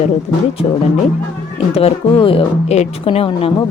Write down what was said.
జరుగుతుంది చూడండి. ఇంతవరకు ఏడ్చుకునే ఉన్నాము.